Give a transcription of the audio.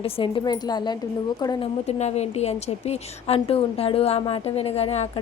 సెంటిమెంట్లు అలాంటివి నువ్వు కూడా నమ్ముతున్నావేంటి అని చెప్పి అంటూ ఉంటాడు. ఆ మాట వినగానే అక్కడ.